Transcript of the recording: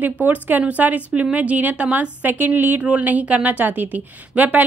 Reports के अनुसार इस फिल्म में Zeenat Aman second lead role नहीं करना चाहती थी। वह पहले।